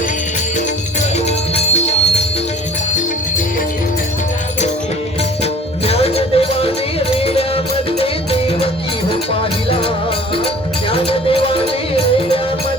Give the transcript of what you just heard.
ज्ञानदेवाने रेड्यामध्ये देवकी हो पाहिला, ज्ञानदेवाने रेड्यामध्ये.